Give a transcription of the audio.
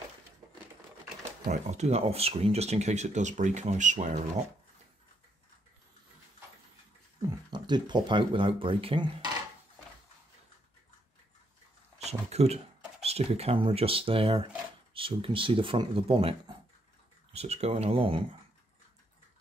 Right, I'll do that off screen just in case it does break and I swear a lot. That did pop out without breaking. So I could stick a camera just there so we can see the front of the bonnet as it's going along.